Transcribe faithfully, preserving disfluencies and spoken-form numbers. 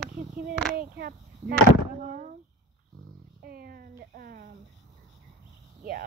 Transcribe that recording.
Keep it cap You want home? And um, yeah.